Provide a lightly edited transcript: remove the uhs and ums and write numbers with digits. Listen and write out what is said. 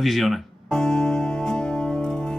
Visione.